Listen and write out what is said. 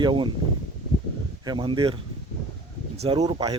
येऊन हे मंदिर जरूर पाहिलं.